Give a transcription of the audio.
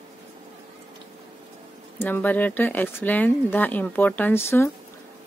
Number 8, explain the importance.